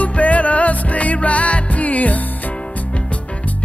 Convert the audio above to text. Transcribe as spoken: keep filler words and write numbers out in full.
Better stay right here.